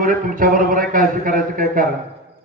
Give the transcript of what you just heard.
तुमच्या बरोबर आहे, काळजी करायचं काय कारण.